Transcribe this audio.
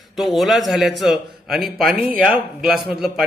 तो ओला झाल्याचं आणि पाणी या ग्लासमधलं पाणी.